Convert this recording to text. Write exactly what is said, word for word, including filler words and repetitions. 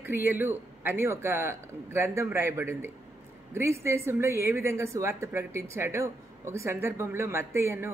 క్రియలు అని ఒక గ్రంథం రాయబడింది. గ్రీస్ దేశంలో ఏ విధంగా సువార్త ప్రకటించాడో ఒక సందర్భంలో మత్తయ్యను.